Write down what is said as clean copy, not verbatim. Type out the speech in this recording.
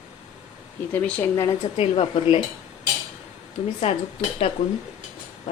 इथं मी शेंगदाण्याचं तेल वापरलं आहे, तुम्ही साजूक तूप टाकून.